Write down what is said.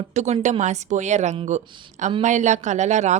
ముట్టుకుంటే మాసిపోయే రంగు. అమ్మాయిల కలల.